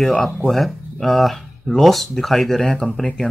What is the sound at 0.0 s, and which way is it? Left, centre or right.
Speech, centre.